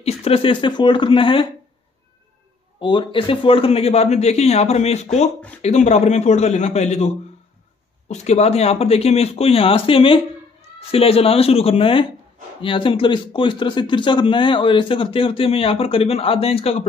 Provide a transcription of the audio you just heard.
इस तरह से ऐसे फोल्ड करना है। और ऐसे फोल्ड करने के बाद में देखिए यहाँ पर हमें इसको एकदम बराबर में फोल्ड कर लेना पहले तो। उसके बाद यहाँ पर देखिए हमें इसको यहाँ से हमें सिलाई चलाना शुरू करना है। यहाँ से मतलब इसको इस तरह से तिरछा करना है और ऐसे करते करते हमें यहाँ पर करीबन आधा इंच का कपड़ा।